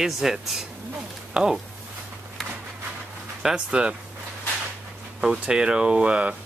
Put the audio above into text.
Is it? Oh, that's the potato.